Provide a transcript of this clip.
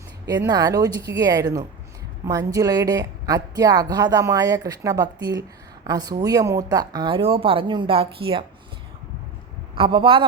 എന്നാലോചിക്കുകയായിരുന്നു. മഞ്ജുളയുടെ അത്യഗാധമായ കൃഷ്ണഭക്തിയിൽ അസൂയമൂത്ത ആരോ പറഞ്ഞുണ്ടാക്കിയ അപവാദ.